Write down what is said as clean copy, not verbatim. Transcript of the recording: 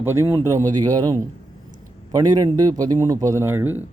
13ஆம் அதிகாரம் 12, 13, 14.